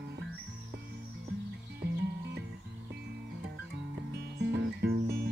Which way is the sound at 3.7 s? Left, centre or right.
Right.